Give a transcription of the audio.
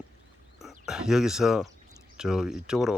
여기서 저 이쪽으로.